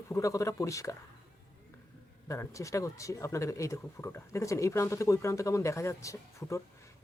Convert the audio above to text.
ফুটোটা কতটা পরিষ্কার। দাঁড়ান, চেষ্টা করছি আপনাদের। এই দেখুন ফুটোটা দেখেছেন, এই প্রান্ত থেকে ওই প্রান্ত কেমন দেখা যাচ্ছে ফুটোর।